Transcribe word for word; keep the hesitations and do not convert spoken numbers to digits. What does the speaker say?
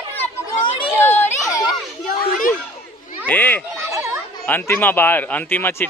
ए अंतिमा बाहर, अंतिमा.